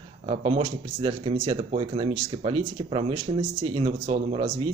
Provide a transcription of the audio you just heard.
Помощник председателя комитета по экономической политике, промышленности, инновационному развитию.